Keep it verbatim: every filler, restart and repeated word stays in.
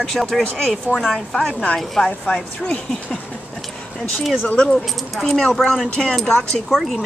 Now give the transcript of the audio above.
Shelter is A four nine five nine five five three. And she is a little female brown and tan Doxie Corgi.